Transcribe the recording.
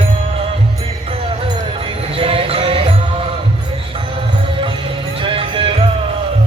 Krishna Hari. Jai Jai Ram Krishna Hari. Jai Jai Ram.